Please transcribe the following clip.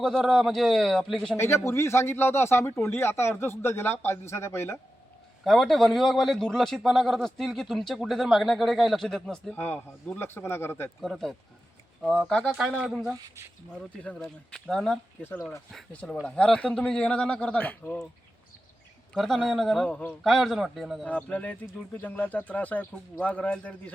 अगोदर म्हणजे अप्लिकेशन? याच्या पूर्वी सांगितलं होतं असं आम्ही तोंडी, आता अर्ज सुद्धा दिला 5 दिवसाच्या पहिलं. काय वाटते, वन विभागवाले दुर्लक्षितपणा करत असतील की तुमच्या कुठे जर मागण्याकडे काही लक्ष देत नसतील? हा, दुर्लक्षपणा करत आहेत. करत आहेत. काका, काय नाव आहे तुमचं? मारुती संग्राम आहे. राहणार? केसलवाडा. केसलवाडा. ह्या रस्त्याने तुम्ही येणं जाणं करता का? हो. करता ना येणं जाणं? हो. काय अडचण वाटते येणं जाणं? आपल्याला इथे जुडपी जंगलाचा त्रास आहे खूप, वाघ राहील तरी.